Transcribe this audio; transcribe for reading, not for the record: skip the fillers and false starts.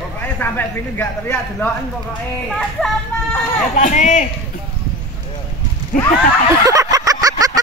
Pokoknya sampai finish nggak teriak, deloken pokoknya. Mas sama. Ayo Pane.